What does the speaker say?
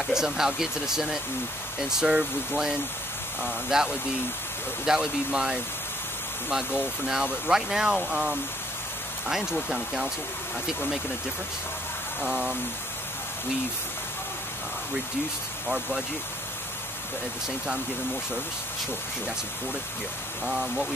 I could somehow get to the Senate and serve with Glenn. That would be my goal for now. But right now, I enjoy county council. I think we're making a difference. We've reduced our budget, but at the same time giving more service. I think that's important. Yeah. What we